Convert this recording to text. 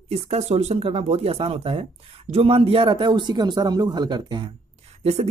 इसका सॉल्यूशन करना बहुत ही आसान होता है। जो मान दिया रहता है उसी के अनुसार हम लोग हल करते हैं। जैसे।